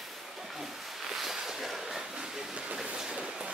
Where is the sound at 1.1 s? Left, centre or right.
Centre.